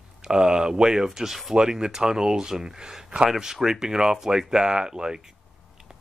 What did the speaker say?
way of just flooding the tunnels and kind of scraping it off like that. Like,